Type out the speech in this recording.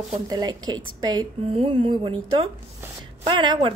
Con tela de Kate Spade, muy muy bonito para guardar.